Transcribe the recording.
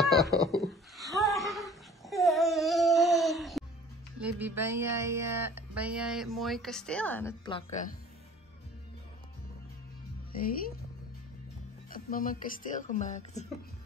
Libby, ben jij het mooie kasteel aan het plakken? Hé? Heb mama een kasteel gemaakt?